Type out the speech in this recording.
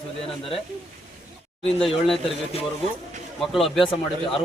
ಏನೆಂದರೆ, 7ನೇ ತರಗತಿವರೆಗೂ ಮಕ್ಕಳು ಅಭ್ಯಾಸ ಮಾಡಿ.